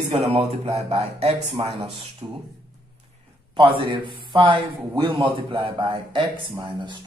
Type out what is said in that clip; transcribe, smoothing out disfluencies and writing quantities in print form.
Is going to multiply by x minus 2. Positive 5 will multiply by x minus